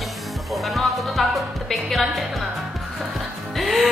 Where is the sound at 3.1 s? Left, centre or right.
Centre.